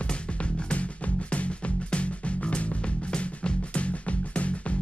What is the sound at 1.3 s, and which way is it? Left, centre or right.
Music, left.